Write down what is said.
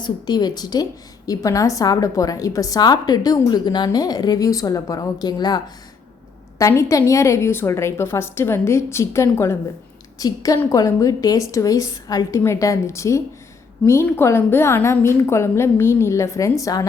சுற்றி வச்சுட்டு இப்போ நான் சாப்பிட போகிறேன். இப்போ சாப்பிட்டுட்டு உங்களுக்கு நான் ரிவ்யூ சொல்ல போகிறேன், ஓகேங்களா? தனித்தனியாக ரிவ்யூ சொல்கிறேன். இப்போ ஃபஸ்ட்டு வந்து சிக்கன் குழம்பு. சிக்கன் குழம்பு டேஸ்ட் வைஸ் அல்டிமேட்டாக இருந்துச்சு. மீன் குழம்பு, ஆனால் மீன் குழம்புல மீன் இல்லை ஃப்ரெண்ட்ஸ். ஆனால்